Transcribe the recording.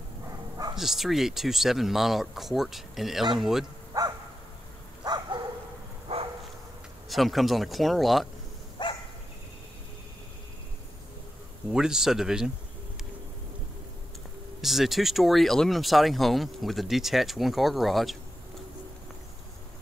This is 3827 Monarch Court in Ellenwood. Some comes on a corner lot, wooded subdivision. This is a two-story aluminum siding home with a detached one-car garage.